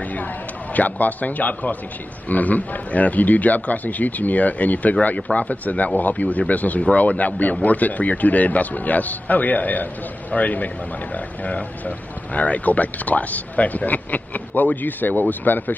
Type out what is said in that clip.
You Job costing? Job costing sheets. Mm-hmm. And if you do job costing sheets and you figure out your profits, then that will help you with your business and grow, and that will be worth it for your 2-day investment, yes? Oh, yeah. Just already making my money back, you know, so. All right, go back to class. Thanks, guys. What would you say? What was beneficial?